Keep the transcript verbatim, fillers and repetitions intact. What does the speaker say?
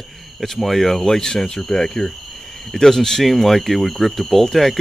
That's my uh, light sensor back here. It doesn't seem like it would grip the bolt that